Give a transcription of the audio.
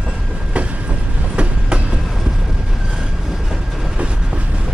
(no speech)